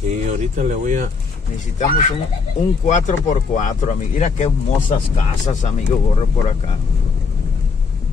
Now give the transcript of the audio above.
Y ahorita le voy a... Necesitamos un 4x4, amigo. Mira qué hermosas casas, amigo Borre, por acá.